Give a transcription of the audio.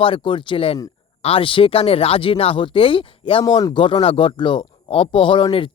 করছিলেন, আর সেখানে রাজি না হতেই এমন ঘটনা ঘটল। অপহরণের।